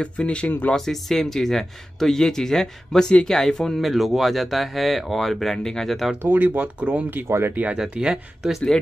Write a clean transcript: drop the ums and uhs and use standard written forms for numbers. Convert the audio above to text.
Finishing glossy same चीज़ है। तो ये चीज़ है, बस ये कि आईफोन में लोगो आ जाता है और ब्रांडिंग आ जाता है और थोड़ी बहुत क्रोम की क्वालिटी आ जाती है, तो इसलिए।